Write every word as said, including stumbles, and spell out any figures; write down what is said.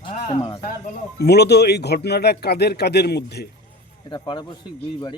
সে মারা যায়। মূলত এই ঘটনাটা কাদের কাদের মধ্যে? এটা পারিপার্শ্বিক দুই বাড়ি।